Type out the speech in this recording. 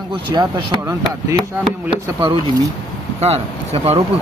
Angustiado, tá chorando, tá triste. Ah, minha mulher separou de mim. Cara, separou por